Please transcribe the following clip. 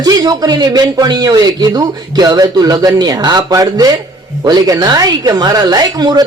પછી છોકરીની બેનપણીઓએ કીધું કે હવે તું લગ્નની હા પાડ દે. ઓલી કે ના, કે મારા લાયક મુહૂર્ત.